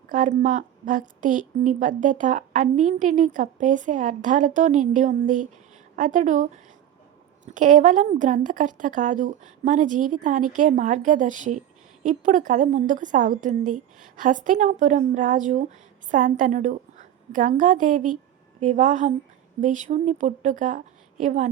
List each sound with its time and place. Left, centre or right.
0.1 s a woman's voice: right